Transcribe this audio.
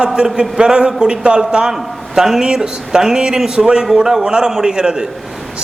தாகத்திற்கு பிறகு குடித்தால்தான் தண்ணீரின் சுவை கூட உணர முடிகிறது.